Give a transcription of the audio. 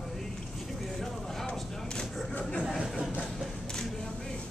He gave me a hell of a house down there. Too damn big.